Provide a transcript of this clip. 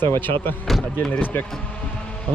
Чата, отдельный респект.